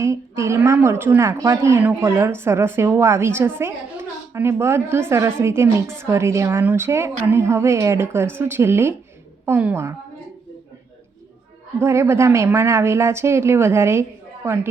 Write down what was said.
તેલમાં મરચું નાખવાથી એનો કલર સરસ એવો આવી જશે અને બધું સરસ રીતે મિક્સ કરી દેવાનું છે. અને હવે એડ કરશું છેલ્લે પૌવા. ઘરે બધા મહેમાન આવેલા છે એટલે વધારે ક્વોન્ટિટી.